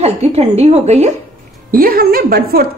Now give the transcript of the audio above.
हल्की ठंडी हो गई है। ये हमने 1/4